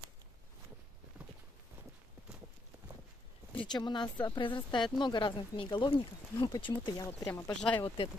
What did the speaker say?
Причем у нас произрастает много разных змееголовников, но почему-то я вот прям обожаю вот этот.